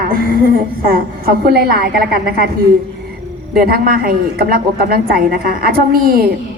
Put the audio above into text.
ค่ะ ขอบคุณหลาย ๆ กันละกันนะคะ ที่เดินทางมาให้กำลังอกกำลังใจนะคะอ่ะช่วงนี้